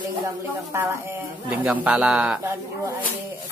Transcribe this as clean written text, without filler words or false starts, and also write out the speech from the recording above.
Linggang pala. Linggang pala. Dan jua lagi.